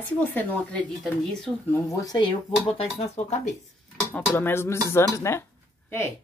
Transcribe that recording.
Se você não acredita nisso, não vou ser eu que vou botar isso na sua cabeça. Bom, pelo menos nos exames, né? É.